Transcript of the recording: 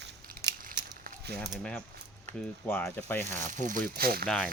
เนี่ยครับเห็นไหมครับ คือกว่าจะไปหาผู้บริโภคได้